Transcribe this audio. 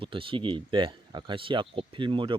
부터 시기인데 아카시아 꽃 필 무렵.